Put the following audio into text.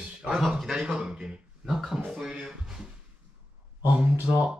中の左角見てみ。中も。そう入れよ。あ、本当だ。